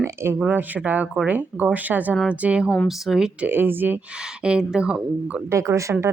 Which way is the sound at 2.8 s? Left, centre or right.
Centre.